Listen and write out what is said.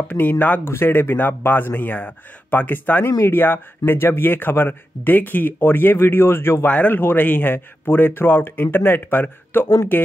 अपनी नाक घुसेड़े बिना बाज नहीं आया। पाकिस्तानी मीडिया ने जब ये खबर देखी और ये वीडियोस जो वायरल हो रही हैं पूरे थ्रू आउट इंटरनेट पर, तो उनके।